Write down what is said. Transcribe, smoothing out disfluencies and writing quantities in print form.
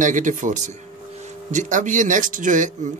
-4 से जी। अब ये नेक्स्ट जो है।